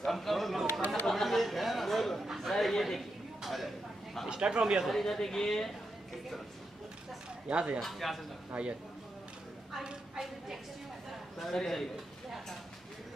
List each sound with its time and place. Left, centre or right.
0.0 s a man's voice: centre
1.0 s chatter: centre
2.3 s speech: centre
3.4 s a sound: centre
4.3 s speech: right
4.8 s a woman's voice: centre
7.4 s speech: right
7.8 s a man's voice: centre
8.5 s speech: right
11.1 s a man's voice: centre